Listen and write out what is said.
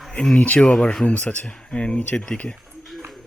এর নিচেও আবার রুমস আছে, নিচের দিকে।